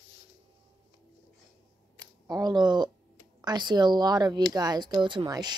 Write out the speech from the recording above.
Although I see a lot of you guys go to my